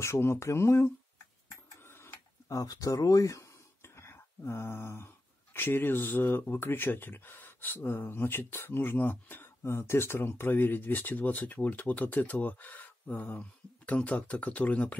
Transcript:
Шел напрямую, а второй через выключатель. Значит, нужно тестером проверить 220 вольт вот от этого контакта, который напрямую.